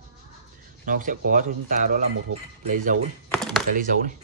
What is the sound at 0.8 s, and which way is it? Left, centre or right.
A man's voice, right.